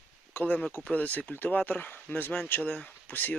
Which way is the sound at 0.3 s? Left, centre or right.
Left.